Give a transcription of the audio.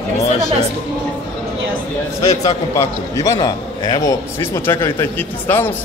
Može. Sve je cakom pakom. Ivana, evo, svi smo čekali taj hit i stalno.